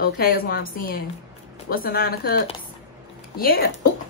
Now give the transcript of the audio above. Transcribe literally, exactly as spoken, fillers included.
Okay, is what I'm seeing. What's the Nine of Cups? Yeah.